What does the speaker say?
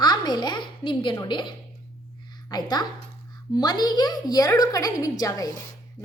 ಆಮೇಲೆ ನಿಮಗೆ ನೋಡಿ ಆಯಿತಾ, ಮನಿಗೆ ಎರಡು ಕಡೆ ನಿಮಗೆ ಜಾಗ ಇದೆ.